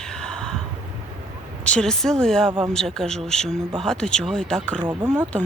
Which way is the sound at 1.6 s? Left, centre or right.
Centre.